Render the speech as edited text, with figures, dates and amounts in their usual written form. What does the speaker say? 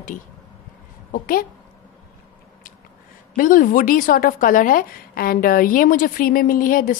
Okay, बिल्कुल woody sort of colour है। And ये मुझे फ्री में मिली है। This